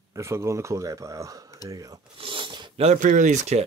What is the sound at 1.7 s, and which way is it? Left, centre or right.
Filing, right.